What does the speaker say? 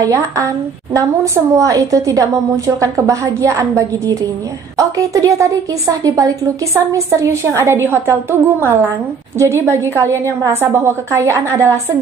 Kekayaan, namun semua itu tidak memunculkan kebahagiaan bagi dirinya. Oke, itu dia tadi kisah di balik lukisan misterius yang ada di Hotel Tugu Malang. Jadi bagi kalian yang merasa bahwa kekayaan adalah